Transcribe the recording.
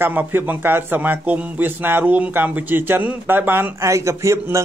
កម្មភាពបង្កើតសមាគមវាសនារួមកម្ពុជាចិន ដែលបានឯកភាពនិង